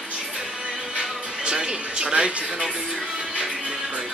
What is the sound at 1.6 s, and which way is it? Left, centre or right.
Speech, right.